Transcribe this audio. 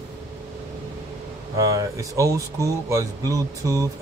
It's old school, but it's Bluetooth.